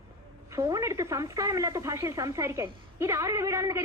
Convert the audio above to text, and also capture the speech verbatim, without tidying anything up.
Phone എടുത്ത് സംസ്കാരമില്ലാത്ത ഭാഷയിൽ സംസാരിക്കാൻ ഇത് ആരുടെ വീടാണെന്ന്.